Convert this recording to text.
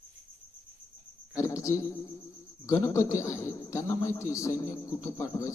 कारण की जे गणपती आहेत त्यांना माहिती आहे सैन्य कुठं पाठवायचं.